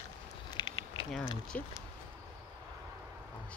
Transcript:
Нянчик.